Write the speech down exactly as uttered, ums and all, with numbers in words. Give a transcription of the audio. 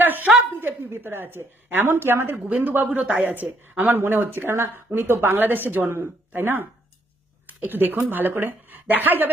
সব বিজেপির ভিতরে আছে, এমনকি আমাদের গুবেন্দু বাবুরও তাই আছে আমার মনে হচ্ছে, কেননা উনি তো বাংলাদেশে জন্ম, তাই না? একটু দেখুন ভালো করে, দেখাই যাবে।